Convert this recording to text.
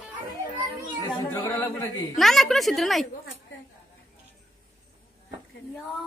না না, কোনো ছিদ্র নাই।